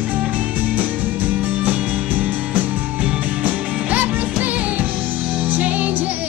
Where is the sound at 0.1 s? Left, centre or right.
Right.